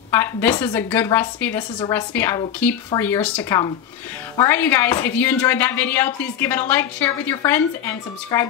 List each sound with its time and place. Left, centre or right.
0.1 s a woman's voice: centre